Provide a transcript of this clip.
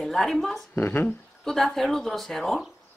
Κελάρι μας. Τούτα θέλουν δροσερόν.